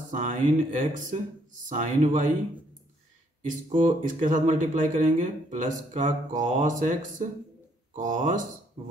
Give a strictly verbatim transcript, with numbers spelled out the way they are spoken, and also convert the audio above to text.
Sine x sign Y, इसको इसके साथ मल्टीप्लाई करेंगे, प्लस का cos x cos.